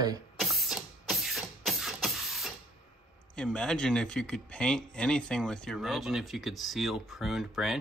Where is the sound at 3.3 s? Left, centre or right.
Centre.